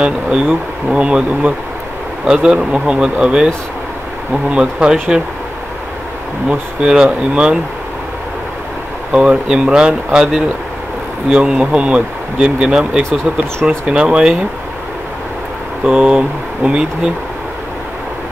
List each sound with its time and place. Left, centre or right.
0.0 s speech: centre
4.5 s speech: centre
6.8 s speech: centre
9.1 s speech: centre
15.8 s speech: centre